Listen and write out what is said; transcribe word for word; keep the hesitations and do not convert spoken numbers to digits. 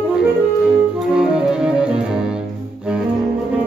(no speech)